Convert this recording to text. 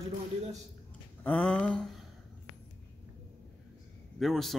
You don't want to do this? There were some.